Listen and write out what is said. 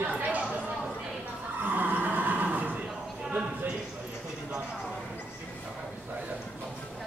其实有的女生也可以，不一定都要男生。